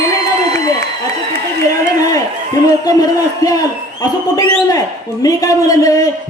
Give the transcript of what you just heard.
का म्हणते, असं कुठे लिहिलं नाही. हे लोक म्हणत असतील, असं कुठे लिहिलं नाही. मी काय म्हणाले?